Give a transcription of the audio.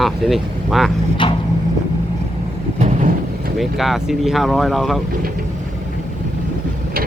อ้าวทีนี้มา เมกาซีรี500เราครับ